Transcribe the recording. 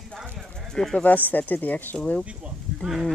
Group of us that did the extra loop.